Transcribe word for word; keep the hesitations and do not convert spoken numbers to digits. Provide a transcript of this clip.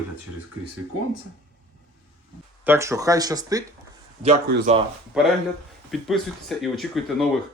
Через крізь віконце. Так що хай щастить. Дякую за перегляд. Підписуйтеся і очікуйте нових.